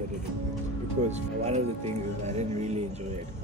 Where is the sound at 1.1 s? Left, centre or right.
Right.